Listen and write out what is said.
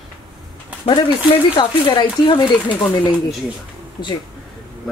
मतलब इसमें भी काफ़ी वैरायटी हमें देखने को मिलेंगी। जी। जी।